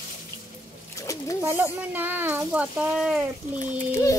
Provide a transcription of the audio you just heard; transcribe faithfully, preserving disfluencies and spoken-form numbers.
Palo mo na. Water, please.